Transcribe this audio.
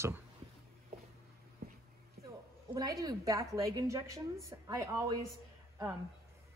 So when I do back leg injections, I always